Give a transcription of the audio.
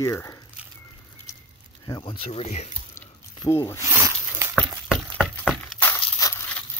Here. That one's already full.